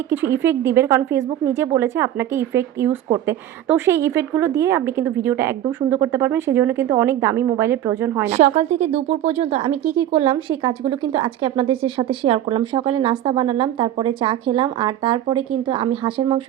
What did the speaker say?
কিছু ইফেক্ট দিবেন, কারণ ফেসবুক নিজে বলেছে আপনাকে ইফেক্ট ইউজ করতে। তো সেই ইফেক্টগুলো দিয়ে আপনি কিন্তু ভিডিওটা একদম সুন্দর করতে পারবেন। সেজন্য কিন্তু অনেক দামি মোবাইলের প্রয়োজন হয় না। সকাল থেকে দুপুর পর্যন্ত আমি কি কি করলাম সেই কাজগুলো কিন্তু আজকে আপনাদের সাথে শেয়ার করলাম। সকালে নাস্তা বানালাম, তারপরে চা খেলাম, আর তারপরে কিন্তু আমি হাঁসের মাংস।